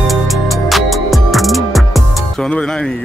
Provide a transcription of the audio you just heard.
So வந்து பார்த்தீங்கன்னா.